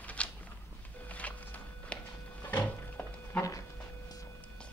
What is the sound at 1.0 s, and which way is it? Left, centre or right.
Walk, centre.